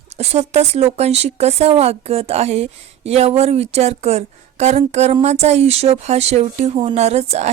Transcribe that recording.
स्वतःच लोकांशी कसा वागत आहे यावर विचार कर, कारण कर्माचा हिशोब हा शेवटी होणारच आहे.